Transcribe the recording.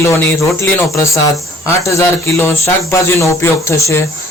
કિલોની રોટલીનો પ્રસાદ, 8000 kilo શાકભાજીનો ઉપયોગ થશે.